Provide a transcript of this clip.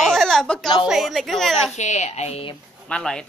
อะไรล่ะมาเกาใส่เหล็กยังไงล่ะ เราได้แค่ไอ้มาหลอย